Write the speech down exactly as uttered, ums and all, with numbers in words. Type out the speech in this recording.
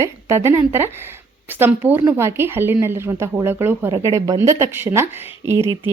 ತದನಂತರ ಸಂಪೂರ್ಣವಾಗಿ ಹಲ್ಲಿನಲ್ಲಿರುವಂಥ ಹುಳಗಳು ಹೊರಗಡೆ ಬಂದ ತಕ್ಷಣ ಈ ರೀತಿ.